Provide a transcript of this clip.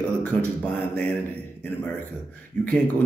Other countries buying land in America. You can't go.